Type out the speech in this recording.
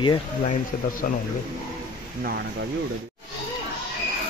ये लाइन से दर्शन होंगे। नहाने का भी उड़े।